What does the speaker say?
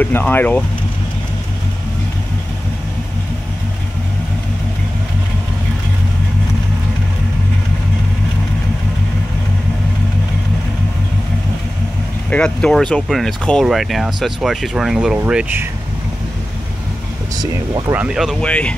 In the idle. I got the doors open and it's cold right now, so that's why she's running a little rich. Let's see, walk around the other way.